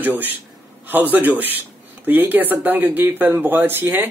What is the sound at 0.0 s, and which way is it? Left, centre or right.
A man's voice, right.